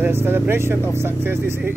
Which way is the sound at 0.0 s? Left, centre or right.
Right.